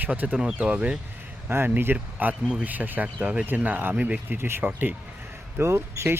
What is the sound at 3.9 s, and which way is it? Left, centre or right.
Speech, centre.